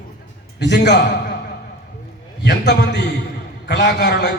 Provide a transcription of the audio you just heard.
నిజంగా ఎంతమంది కళాకారులు.